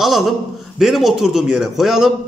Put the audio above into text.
Alalım, benim oturduğum yere koyalım.